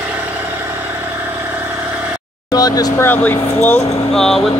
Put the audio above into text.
So I'll just probably float with